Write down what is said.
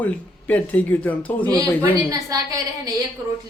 ફૂલ પેટ થઈ ગયું હતું, આમ થોડું થોડું પછી મેં પનીરના શાક હારે હે ને એક રોટલી.